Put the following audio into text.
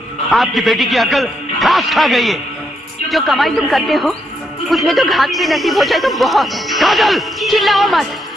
आपकी बेटी की अकल घास खा गई है। जो कमाई तुम करते हो उसमें तो घास भी नसीब हो जाए तो बहुत है। काजल! चिल्लाओ मत।